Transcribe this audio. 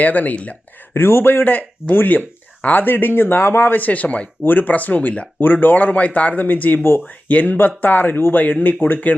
വേദനയില്ല. രൂപയുടെ മൂല്യം അതിടിഞ്ഞ് നാമാവശേഷമായി, ഒരു പ്രശ്നവുമില്ല. ഒരു ഡോളറുമായി താരതമ്യം ചെയ്യുമ്പോൾ 86 രൂപ എണ്ണിക്കൊടുക്കേണ്ട.